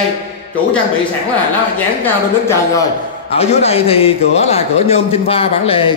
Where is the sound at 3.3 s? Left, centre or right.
Left.